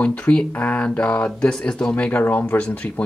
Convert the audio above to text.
3, and this is the OmegaROM version 3.